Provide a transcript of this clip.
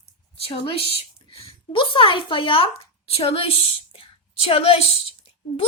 Çalış. Bu sayfaya çalış, çalış. Bu